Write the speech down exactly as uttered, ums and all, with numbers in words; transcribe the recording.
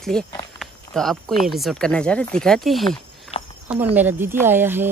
इसलिए तो आपको ये रिजॉर्ट का नज़ारा दिखाते हैं। हम और मेरा दीदी आया है।